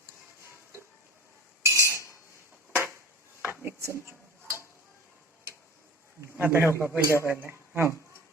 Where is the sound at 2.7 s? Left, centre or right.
Right.